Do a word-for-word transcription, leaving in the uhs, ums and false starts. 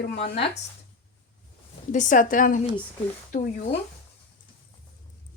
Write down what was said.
Фірма Next. Десятий англійський To You.